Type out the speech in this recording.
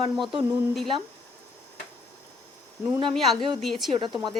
মতো নুন দিলাম। নুন আমি আগেও দিয়েছি, ওটা তোমাদের।